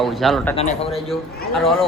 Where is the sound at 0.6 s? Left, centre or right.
Centre.